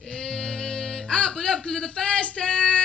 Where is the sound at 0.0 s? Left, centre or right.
Centre.